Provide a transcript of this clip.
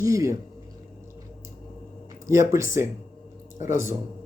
Ківі і апельсин разом.